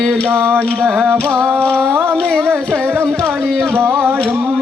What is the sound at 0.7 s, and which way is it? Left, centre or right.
Music, right.